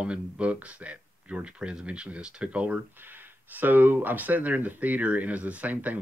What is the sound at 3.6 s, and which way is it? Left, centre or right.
Speech, right.